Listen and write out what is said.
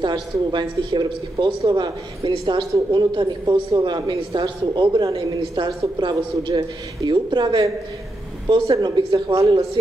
Ministarstvu vanjskih i europskih poslova, Ministarstvu unutarnjih poslova, Ministarstvu obrane i Ministarstvu pravosuđa i uprave. Posebno bih zahvalila svim